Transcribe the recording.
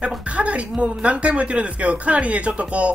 やっぱかなり、もう何回も言ってるんですけど、かなりね、ちょっとこう、